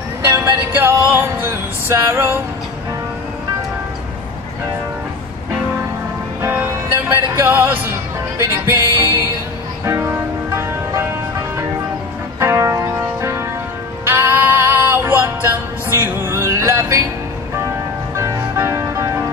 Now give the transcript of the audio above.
No matter comes sorrow, no matter cause of any pain. I want to see you laughing.